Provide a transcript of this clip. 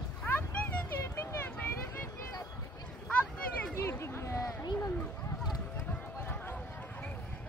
आप भी चीटिंग है, नहीं मम्मी।